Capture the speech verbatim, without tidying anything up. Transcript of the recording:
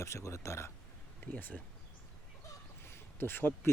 ব্যবসা করে তারা, ঠিক আছে। তো সব।